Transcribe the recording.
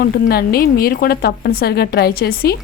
ఉంటుందండి. మీరు కూడా తప్పనిసరిగా ట్రై చేసి.